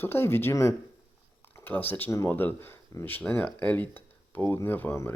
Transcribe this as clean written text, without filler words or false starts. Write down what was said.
Tutaj widzimy klasyczny model myślenia elit południowoamerykańskich.